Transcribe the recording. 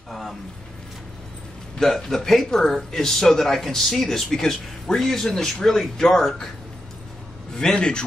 The paper is so that I can see this, because we're using this really dark vintage